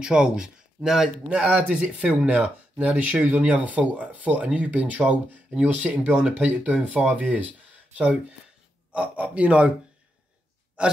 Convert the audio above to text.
Trolls. Now, how does it feel now? Now the shoe's on the other foot and you've been trolled and you're sitting behind the Peter doing 5 years. So, you know, as